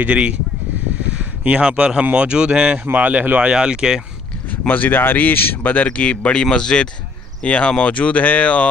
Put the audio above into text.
हिजरी। यहाँ पर हम मौजूद हैं माल अहल अयाल के मस्जिद आरिश बदर की बड़ी मस्जिद यहाँ मौजूद है।